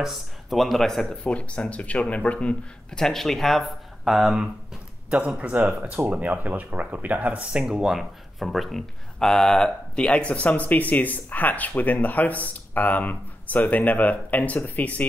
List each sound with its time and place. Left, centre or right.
0.0 s speech: centre
1.2 s speech: centre
5.1 s speech: right; by 15.0 s left